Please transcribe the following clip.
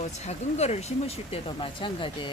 작은 거를 심으실 때도 마찬가지예요.